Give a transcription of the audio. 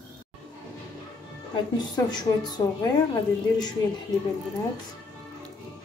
غادي نسوه شوية صغير، غادي نديرو شوية الحليب البنات.